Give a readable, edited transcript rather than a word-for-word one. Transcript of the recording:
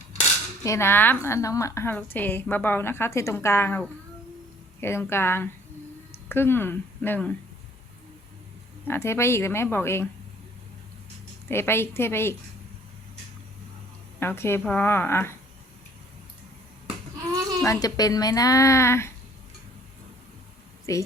เทน้ำอันน้องมาฮาลูกเทเบาๆนะคะ เทตรงกลางลูก เทตรงกลาง ครึ่งหนึ่ง อ่ะเทไปอีกเลยแม่บอกเอง เทไปอีก เทไปอีก โอเคพออ่ะ มันจะเป็นไหมนะ สี